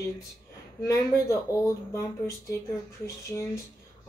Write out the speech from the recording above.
Remember the old bumper sticker, Christians